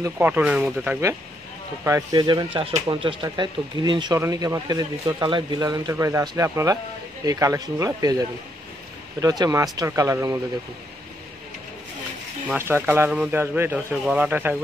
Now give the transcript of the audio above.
কিন্তু কটনের মধ্যে থাকবে। তো প্রাইস পেয়ে যাবেন 450 টাকায়। তো গ্রিন স্মরণিকা মার্কেটের দ্বিতীয় তলায় বিলাল এন্টারপ্রাইজ আসলে আপনারা এই কালেকশনগুলো পেয়ে যাবেন। এটা হচ্ছে মাস্টার কালারের মধ্যে, দেখুন মাস্টার কালারের মধ্যে আসবে। এটা হচ্ছে গলাটা থাকবে।